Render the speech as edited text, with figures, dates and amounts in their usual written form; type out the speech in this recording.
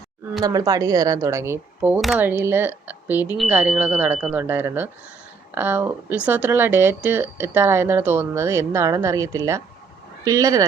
നമ്മൾ പടി കയറാൻ തുടങ്ങി. പോകുന്ന വഴിയിൽ പെയിൻറ്റിങ്ങും കാര്യങ്ങളൊക്കെ നടക്കുന്നുണ്ടായിരുന്നു. ഉത്സവത്തിനുള്ള ഡേറ്റ് എത്താറായെന്നാണ് തോന്നുന്നത്. എന്നാണെന്നറിയത്തില്ല. പിള്ളേർ.